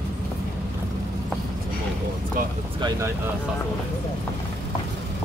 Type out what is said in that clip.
もう使えない、さそうです。